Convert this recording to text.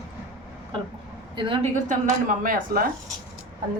కలుపు. ఎందుకంటే ఇగురు తినదండి మా అమ్మాయి అసలు. అందుకే.